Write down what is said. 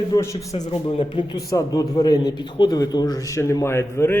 Коридорчик все зроблено. Плінтуса до дверей не підходили, тому що ще немає дверей.